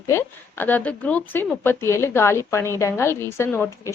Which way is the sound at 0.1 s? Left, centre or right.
Centre.